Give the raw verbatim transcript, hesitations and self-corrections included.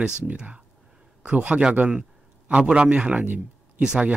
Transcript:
했습니다. 그 확약은 아브라함의 하나님, 이삭의